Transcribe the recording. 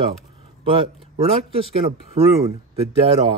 But we're not just going to prune the dead off.